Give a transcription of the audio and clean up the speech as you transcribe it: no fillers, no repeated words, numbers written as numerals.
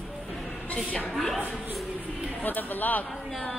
谢谢。我的 vlog。